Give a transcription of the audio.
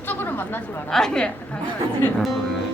쪽으로 만나지 마라. 아니야, 당연하지.